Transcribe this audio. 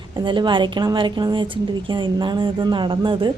എന്നാലും വരയ്ക്കണം വരയ്ക്കണം എന്ന് വെച്ചിട്ടിരിക്കുന്നത്. ഇന്നാണ് ഇത് നടന്നത്.